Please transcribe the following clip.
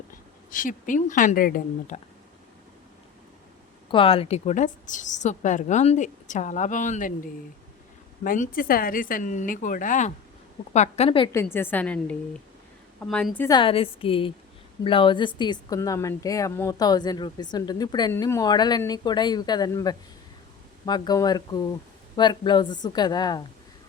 Shipping 100 అనమాట. Quality కూడా సూపర్గా ఉంది, చాలా బాగుందండి. మంచి శారీస్ అన్నీ కూడా ఒక పక్కన పెట్టి ఉంచేసానండి. ఆ మంచి శారీస్కి బ్లౌజెస్ తీసుకుందామంటే అమ్మో 1000 రూపీస్ ఉంటుంది. ఇప్పుడు అన్ని మోడల్ అన్నీ కూడా ఇవి కదండి, మగ్గం work, work blouses కదా.